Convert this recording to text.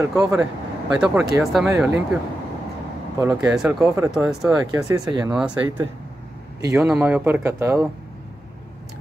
El cofre, ahorita porque ya está medio limpio. Por lo que es el cofre, todo esto de aquí así se llenó de aceite. Y yo no me había percatado.